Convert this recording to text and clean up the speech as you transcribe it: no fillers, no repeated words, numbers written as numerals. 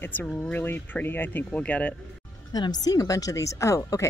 It's really pretty. I think we'll get it. Then I'm seeing a bunch of these. Oh, okay.